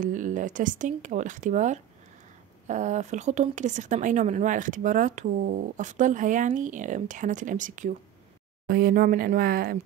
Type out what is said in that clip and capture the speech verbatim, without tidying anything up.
ال testing أو الاختبار. آه، في الخطوة ممكن استخدام أي نوع من أنواع الاختبارات، وأفضلها يعني امتحانات ال MCQ، وهي نوع من أنواع.